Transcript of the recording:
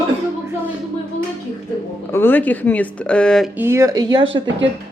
Вокзали, я думаю, великих депо. Великих міст. І я ще таке.